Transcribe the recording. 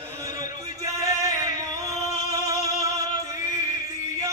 रुक जाए मौत।